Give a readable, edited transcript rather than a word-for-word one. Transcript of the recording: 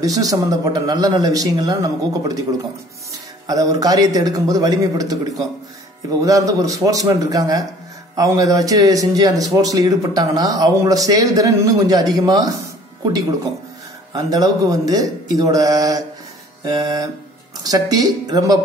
Business சம்மந்தப்பட்ட நல்ல நல்ல விஷயங்கள்லாம் நமக்கு ஊக்கப்படுத்தி கொடுக்கும். அதை ஒரு காரியத்தை எடுக்கும்போது வலிமைப்படுத்தி கொடுக்கும். இப்போ உதாரணத்துக்கு ஒரு ஸ்போர்ட்ஸ்மேன் இருக்காங்க, அவங்க இதை வச்சு செஞ்சு அந்த ஸ்போர்ட்ஸில் ஈடுபட்டாங்கன்னா அவங்களோட செயல்திறன் இன்னும் கொஞ்சம் அதிகமாக கூட்டி கொடுக்கும். அந்த அளவுக்கு வந்து இதோட சக்தி ரொம்ப.